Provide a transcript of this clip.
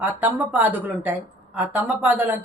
ఆ తమ్మ పాదుకలు ఉంటాయి. ఆ తమ్మ పాదాలు.